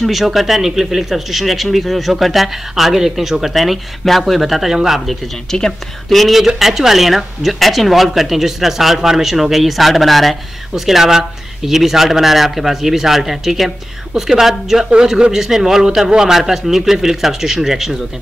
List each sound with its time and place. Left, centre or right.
0.0 s speech: centre
3.5 s speech: centre
5.5 s speech: centre
6.0 s speech: centre
6.3 s speech: centre
10.7 s speech: centre
15.0 s speech: right